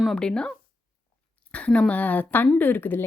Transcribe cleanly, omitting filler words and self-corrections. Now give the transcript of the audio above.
அப்படின்னா நம்ம தண்டு இருக்குது.